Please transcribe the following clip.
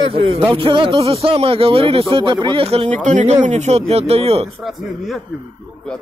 Да вчера то же самое говорили, сегодня приехали, никто никому ничего не отдает.